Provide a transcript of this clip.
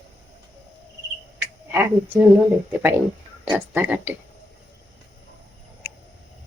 একজনও দেখতে পাইনি রাস্তাঘাটে।